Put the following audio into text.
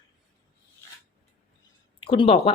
คุณบอกว่า